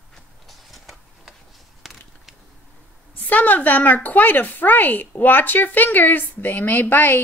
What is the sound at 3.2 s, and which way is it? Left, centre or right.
Speech, left.